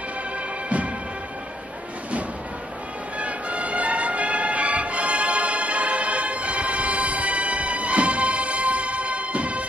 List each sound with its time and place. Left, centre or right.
3.2 s music: right